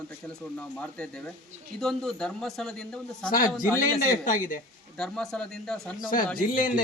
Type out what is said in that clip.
ಕೆಲಸವನ್ನು ನಾವು ಮಾಡ್ತಾ ಇದ್ದೇವೆ. ಇದೊಂದು ಧರ್ಮಸ್ಥಳದಿಂದ ಒಂದು ಸಣ್ಣ ಒಂದು ಜಿಲ್ಲೆಯಿಂದ ಎಷ್ಟಾಗಿದೆ? ಧರ್ಮಸ್ಥಳದಿಂದ ಸಣ್ಣ ಒಂದು ಜಿಲ್ಲೆಯಿಂದ.